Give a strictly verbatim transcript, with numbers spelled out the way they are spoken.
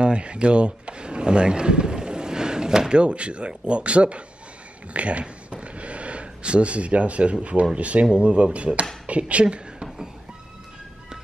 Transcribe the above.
Door, and then that door, which is like locks up. Okay, so this is downstairs, which we've already seen. We'll move over to the kitchen.